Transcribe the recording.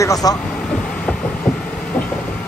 傘。